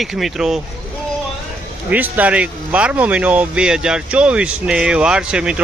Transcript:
મિત્રો, 20 તારીખ, 12મો મહિનો, 2024ને વાર છે મિત્રો.